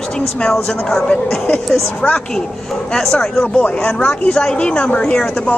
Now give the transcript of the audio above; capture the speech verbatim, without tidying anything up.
Interesting smells in the carpet is Rocky. Uh, sorry, little boy. And Rocky's I D number here at the Ball.